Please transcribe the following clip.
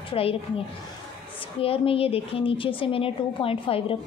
चौड़ाई रखनी है। स्क्वायर में ये देखें, नीचे से मैंने 2.5 रख।